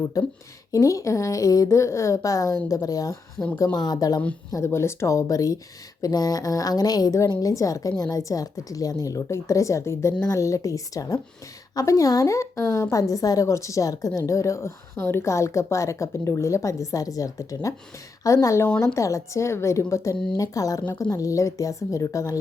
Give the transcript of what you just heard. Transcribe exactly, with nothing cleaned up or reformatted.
കിട്ടും. ഇനി ഏത് എന്താ പറയുക, നമുക്ക് മാതളം, അതുപോലെ സ്ട്രോബെറി, പിന്നെ അങ്ങനെ ഏത് വേണമെങ്കിലും ചേർക്കാം. ഞാനത് ചേർത്തിട്ടില്ല എന്നേ ഉള്ളൂ കേട്ടോ. ഇത്രേ ചേർത്ത്, ഇതന്നെ നല്ല ടേസ്റ്റാണ്. അപ്പം ഞാൻ പഞ്ചസാര കുറച്ച് ചേർക്കുന്നുണ്ട്. ഒരു ഒരു കാൽ കപ്പ് അര കപ്പിന്റെ ഉള്ളിൽ പഞ്ചസാര ചേർത്തിട്ടുണ്ട്. അത് നല്ലോണം തിളച്ച് വരുമ്പോൾ തന്നെ കളറിനൊക്കെ നല്ല വ്യത്യാസം വരും കേട്ടോ. നല്ല.